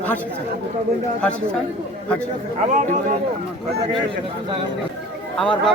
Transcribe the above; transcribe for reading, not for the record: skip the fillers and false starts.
ফাঁসি চাই, ফাঁসি চাই, ফাঁসি চাই। আমার।